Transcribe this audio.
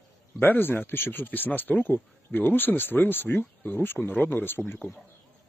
Березня 1918 року білоруси не створили свою Білоруську Народну Республіку.